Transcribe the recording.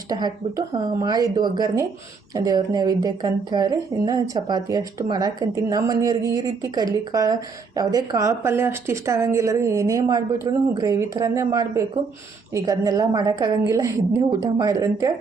ಅಷ್ಟು ಹಾಕಿಬಿಟ್ಟು ಮಾಡಿದ್ದು ಒಗ್ಗರಣೆ ದೇವ್ರ ನೈವೇದ್ಯಕ್ಕೆ ಅಂತ ಹೇಳಿ. ಇನ್ನು ಚಪಾತಿ ಅಷ್ಟು ಮಾಡಾಕಂತೀನಿ. ನಮ್ಮ ಮನೆಯವ್ರಿಗೆ ಈ ರೀತಿ ಕಡ್ಲಿಕಾಳು ಯಾವುದೇ ಕಾಳು ಪಲ್ಯ ಅಷ್ಟು ಇಷ್ಟ ಆಗಂಗಿಲ್ಲ ರೀ. ಏನೇ ಮಾಡಿಬಿಟ್ರು ಗ್ರೇವಿ ಥರನೇ ಮಾಡಬೇಕು. ಈಗ ಅದನ್ನೆಲ್ಲ ಮಾಡೋಕ್ಕಾಗಂಗಿಲ್ಲ, ಇದನ್ನೇ ಊಟ ಮಾಡ್ರಿ ಅಂತೇಳಿ.